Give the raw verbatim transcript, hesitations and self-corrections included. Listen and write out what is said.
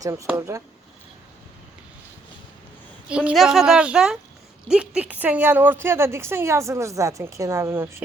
Sonra. Bu ne İlkbahar. kadar da dik diksen, yani ortaya da diksen yazılır zaten kenarına.